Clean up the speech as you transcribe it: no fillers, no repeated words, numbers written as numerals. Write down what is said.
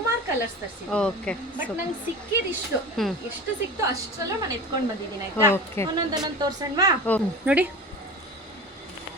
ಸುಮಾರು ಕಲರ್ಸ್ ತರಿಸಿ. ಬಟ್ ನಂಗೆ ಸಿಕ್ಕಿದಿಷ್ಟು. ಎಷ್ಟು ಸಿಕ್ತು ಅಷ್ಟರಲ್ಲೂ ನಾನು ಎತ್ಕೊಂಡ್ ಬಂದಿದ್ದೀನಿ, ಆಯ್ತಾ? ಒಂದೊಂದೊಂದೊಂದು ತೋರ್ಸಣ್ವಾ? ನೋಡಿ.